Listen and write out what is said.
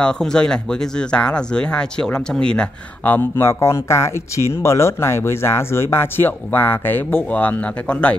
Không dây này với cái giá là dưới 2.500.000 này. Mà con KX9 Plus này với giá dưới 3 triệu và cái bộ cái con đẩy.